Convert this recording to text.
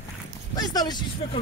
No i znaleźliśmy.